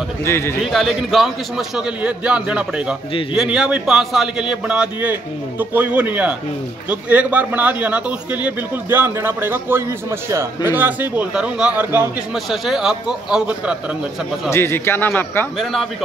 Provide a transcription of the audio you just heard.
जी जी। ठीक है, लेकिन गांव की समस्याओं के लिए ध्यान देना पड़ेगा। ये नहीं है भाई 5 साल के लिए बना दिए तो कोई वो नहीं है, जो एक बार बना दिया ना तो उसके लिए बिल्कुल ध्यान देना पड़ेगा, कोई भी समस्या। मैं तो ऐसे ही बोलता रहूंगा और गांव की समस्या से आपको अवगत कराता रहूंगा सरपंच साहब। जी जी, क्या नाम है आपका? मेरा नाम विकास।